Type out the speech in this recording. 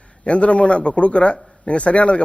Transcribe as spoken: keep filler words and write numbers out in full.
எந்திரமும் நான் இப்போ கொடுக்குறேன். நீங்கள் சரியானதுக்கு.